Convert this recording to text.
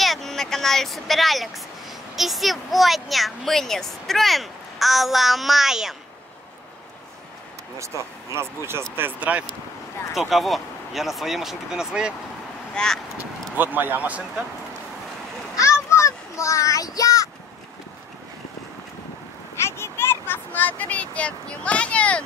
Привет, мы на канале Супер Алекс. И сегодня мы не строим, а ломаем. Ну что, у нас будет сейчас тест-драйв. Да. Кто кого? Я на своей машинке, ты на своей? Да. Вот моя машинка. А вот моя. А теперь посмотрите внимание.